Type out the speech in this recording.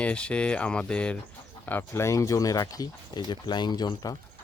এসে আমাদের ফ্লাইং জোনে রাখি। এই যে ফ্লাইং জোনটা।